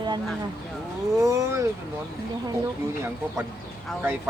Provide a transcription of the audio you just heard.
อนนึงอะ โอ้ย มันนอน เดี๋ยวให้ลุก อยู่นี่หยังก็ปั่นไก่